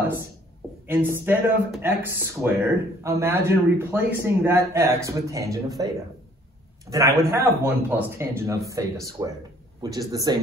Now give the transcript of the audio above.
Instead of x squared, imagine replacing that x with tangent of theta. Then I would have 1 plus tangent of theta squared, which is the same.